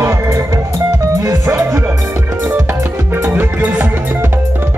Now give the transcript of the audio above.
Yesakira.